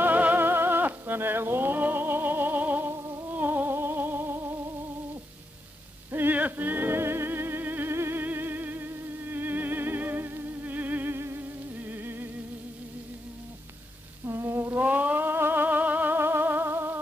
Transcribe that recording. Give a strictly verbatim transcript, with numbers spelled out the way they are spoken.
Ես իմ։